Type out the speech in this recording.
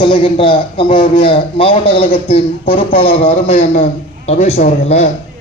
செல்லுகின்ற நம்மளுடைய மாவட்ட கழகத்தின் பொறுப்பாளர் அருமை அண்ணன் ரமேஷ் அவர்களை.